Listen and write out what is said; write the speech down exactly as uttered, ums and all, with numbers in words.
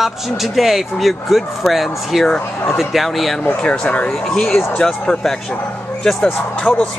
Option today from your good friends here at the Downey Animal Care Center. He is just perfection. Just a total.